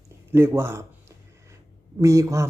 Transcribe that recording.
เรียกว่า มีความ